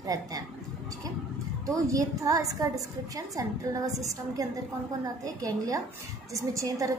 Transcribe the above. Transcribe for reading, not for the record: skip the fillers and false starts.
रहते हैं, ठीक है। तो ये था इसका description. Central nervous system के अंदर कौन कौन आते हैं? गैंग्लिया, जिसमें 6 तरह।